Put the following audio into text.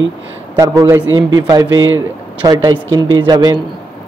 তারপর guys MP5 এর 6টা স্কিন পেয়ে যাবেন।